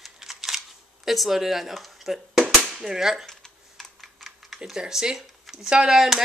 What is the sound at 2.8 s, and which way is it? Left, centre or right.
Speech, centre.